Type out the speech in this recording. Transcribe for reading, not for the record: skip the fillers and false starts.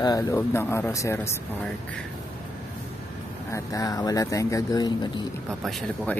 Loob ng Arroceros Park. At wala tayong gagawin kundi ipapasyal ko kayo.